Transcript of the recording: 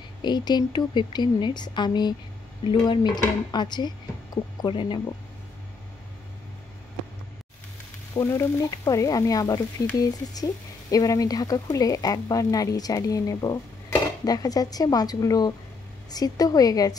এই 10 two 15 minutes আমি lower medium আঁচে কুক করে নেব। 15 মিনিট পরে আমি আবারও ফিরে এসেছি। এবার আমি ঢাকা খুলে একবার নাড়িয়ে চাড়িয়ে নেব। দেখা যাচ্ছে মাছগুলো সিদ্ধ হয়ে গেছে।